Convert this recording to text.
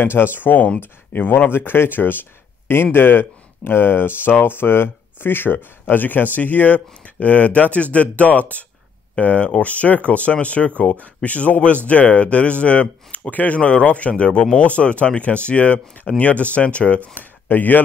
Has formed in one of the craters in the south fissure. As you can see here, that is the dot or circle, semicircle, which is always there. There is an occasional eruption there, but most of the time you can see near the center a yellow.